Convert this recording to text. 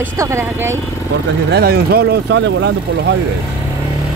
Porque si frena de un solo, sale volando por los aires.